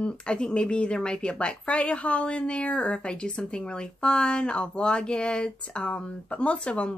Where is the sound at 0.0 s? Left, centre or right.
Left.